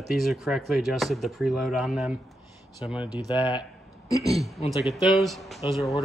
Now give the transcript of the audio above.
These are correctly adjusted, the preload on them. So I'm gonna do that. Once I get those are ordered.